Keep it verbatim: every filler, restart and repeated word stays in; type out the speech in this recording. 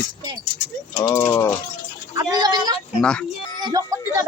ও। আপনি যাবেন না? না। ব্লক করতে যাবেন।